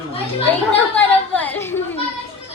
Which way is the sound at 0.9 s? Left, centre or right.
Centre.